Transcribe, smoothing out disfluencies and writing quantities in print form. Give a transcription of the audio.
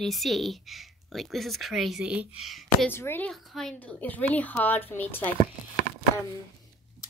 You see, like, this is crazy. So it's really hard for me to like